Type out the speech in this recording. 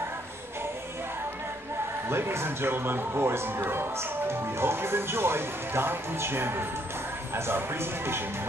Ladies and gentlemen, boys and girls, we hope you've enjoyed Dine with Shamu. As our presentation.